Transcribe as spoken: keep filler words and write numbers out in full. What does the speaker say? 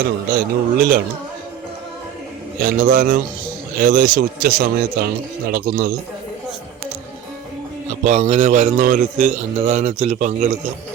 ഉണ്ട്, അതിനുള്ളിലാണ് ഈ അന്നദാനം. ഏകദേശം ഉച്ച സമയത്താണ് നടക്കുന്നത്. അപ്പോൾ അങ്ങനെ വരുന്നവർക്ക് അന്നദാനത്തിൽ പങ്കെടുക്കാം.